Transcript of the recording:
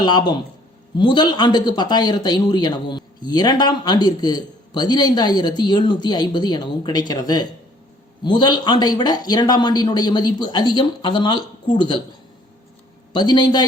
லாபம் முதல் ஆண்டுக்கு 10,500 எனவும் இரண்டாம் ஆண்டிற்கு 15,750 எனவும் கிடைக்கிறது. முதல் ஆண்டை விட இரண்டாம் ஆண்டினுடைய மதிப்பு அதிகம், அதனால் கூடுதல். 15.